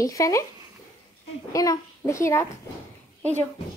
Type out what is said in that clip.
এই ফ্যানে? এ নাও দেখি, রাখ। এই যে।